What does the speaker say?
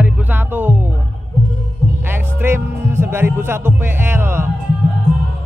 9001 Extreme 9001 PL.